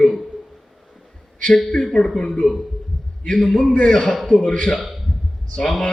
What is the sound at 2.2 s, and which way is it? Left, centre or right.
Speech, left.